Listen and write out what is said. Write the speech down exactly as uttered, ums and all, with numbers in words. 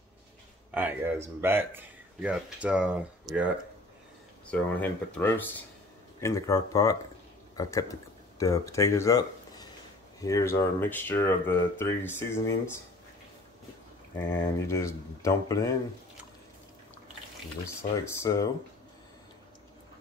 All right, guys, I'm back. We got, uh, we got, so I went ahead and put the roast in the crock pot. I cut the, the potatoes up. Here's our mixture of the three seasonings. And you just dump it in, just like so.